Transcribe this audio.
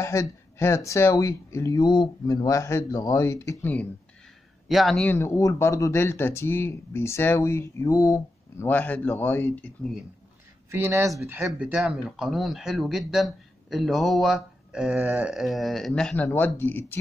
1 هتساوي ال U من 1 لغاية 2. يعني نقول برضو delta T بيساوي U من 1 لغاية 2. في ناس بتحب تعمل قانون حلو جدا اللي هو ان إحنا نودي ال T.